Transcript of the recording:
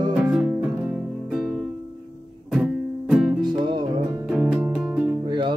It's alright. We got.